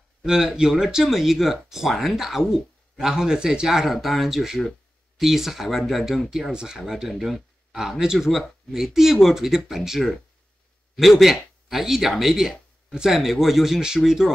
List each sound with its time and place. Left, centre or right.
0.2 s speech: centre
6.5 s speech: centre